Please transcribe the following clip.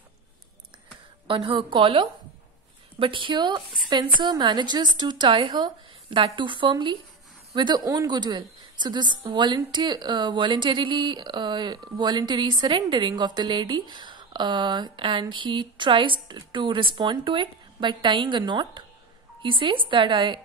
on her collar. But here Spenser manages to tie her, that too firmly, with her own goodwill. So this voluntary surrendering of the lady, and he tries to respond to it by tying a knot. He says that I